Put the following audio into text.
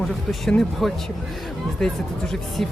Може, хто ще не бачив. Мені здається, тут вже всі.